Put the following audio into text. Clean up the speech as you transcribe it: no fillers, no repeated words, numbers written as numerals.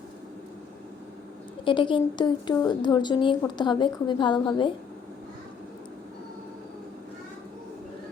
এটা কিন্তু একটু ধৈর্য নিয়ে করতে হবে খুবই ভালোভাবে।